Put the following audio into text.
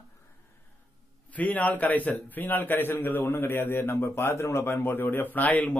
Phenol கரைசல். Phenol கரைசல்ங்கிறது ஒன்றும் கிடையாது. நம்ம பாத்ரூம்ல பயன்படுத்தக்கூடிய ஃபினாயில்.